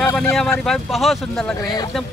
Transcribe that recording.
बनी है हमारी भाई, बहुत सुंदर लग रही है एकदम।